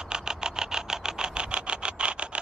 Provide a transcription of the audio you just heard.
(no speech)